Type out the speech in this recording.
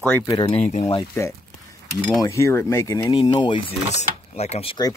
Scrape it or anything like that. You won't hear it making any noises like I'm scraping.